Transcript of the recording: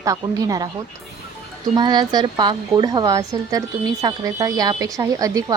टाकून घेणार आहोत. तुम्हाला जर पाक गोड हवा असेल तर तुम्ही साखरेचा यापेक्षाही अधिक.